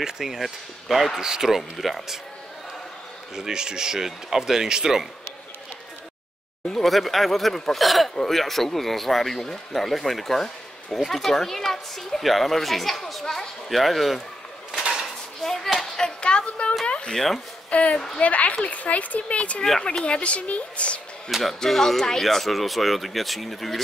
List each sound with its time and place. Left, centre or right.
0.0 s speech: centre
1.6 s speech: centre
3.3 s speech: centre
6.7 s speech: centre
14.8 s dishes: centre
15.4 s a sound: centre
16.2 s a sound: centre
16.8 s cat: left
17.1 s speech: centre
17.6 s speech: left
21.3 s speech: centre